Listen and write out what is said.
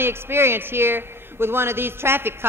Experience here with one of these traffic cops.